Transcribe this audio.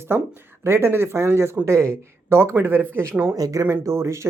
ఇస్తాం. రేట్ అనేది ఫైనల్ చేసుకుంటే document verification, agreement, registration.